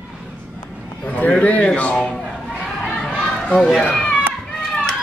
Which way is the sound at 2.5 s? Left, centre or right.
Left.